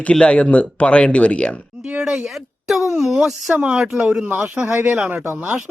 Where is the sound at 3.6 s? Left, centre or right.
Right.